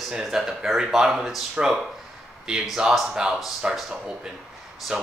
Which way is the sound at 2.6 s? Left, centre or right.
Centre.